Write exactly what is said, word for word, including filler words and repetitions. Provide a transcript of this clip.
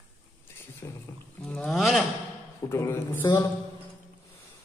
না না, বসে গেল।